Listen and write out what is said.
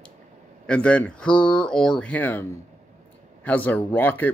And then her or him has a rocket